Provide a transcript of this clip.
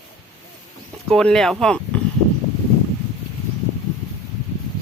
โกนแล้วพร้อม